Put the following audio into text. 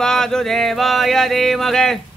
வாசுதேவாய தீமகே.